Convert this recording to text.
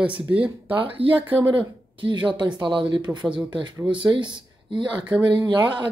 USB, tá? E a câmera que já está instalada ali para eu fazer o teste para vocês, a câmera em